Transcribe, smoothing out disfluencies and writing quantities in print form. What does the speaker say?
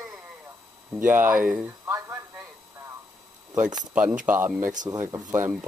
Yeah. It's like SpongeBob mixed with like a flamboyant.